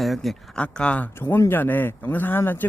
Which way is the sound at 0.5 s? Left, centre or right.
Centre.